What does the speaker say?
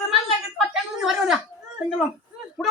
মারলে।